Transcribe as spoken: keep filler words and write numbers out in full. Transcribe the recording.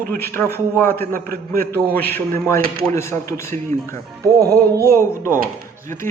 Будуть штрафувати на предмет того, що немає поліса автоцивілка. Поголовно! З